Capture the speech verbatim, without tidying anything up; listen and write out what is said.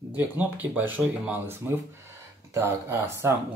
Две кнопки, большой и малый смыв. Так, а сам